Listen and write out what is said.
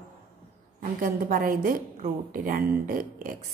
നമുക്ക് എന്ത് പറയാം? ഇത് √2x.